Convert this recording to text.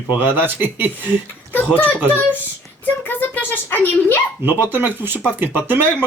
Pogadać. Chodź, pokażę. To już Tymka zapraszasz, a nie mnie? No bo Tymek tu przypadkiem wpadł. Tymek,